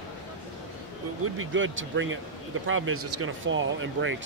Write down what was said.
It would be good to bring it. The problem is it's going to fall and break.